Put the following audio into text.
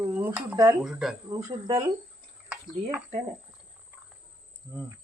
মুসুর ডাল। মুসুর ডাল। মুসুর ডাল দিয়ে একটা।